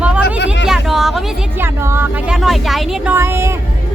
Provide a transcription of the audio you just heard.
บ่มีสิทธิ์เจียดดอก บ่มีสิทธิ์เจียดดอก ก็แค่น้อยใจนิดหน่อย